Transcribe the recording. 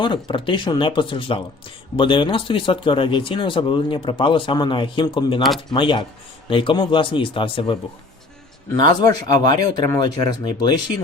Практично не постраждало, бо 90% радіаційного забруднення припало саме на хімкомбінат «Маяк», на якому, власне, і стався вибух. Назва ж аварія отримала через найближчий.